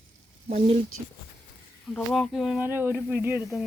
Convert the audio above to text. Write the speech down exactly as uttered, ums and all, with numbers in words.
മഞ്ഞളിച്ചി. അപ്പോൾ നമുക്ക് ഇവന്മാരെ ഒരു പിടി എടുത്ത്.